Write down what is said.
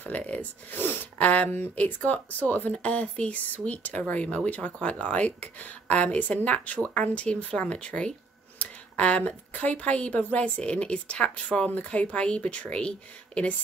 It is. It's got sort of an earthy sweet aroma, which I quite like. It's a natural anti-inflammatory. Copaiba resin is tapped from the copaiba tree in a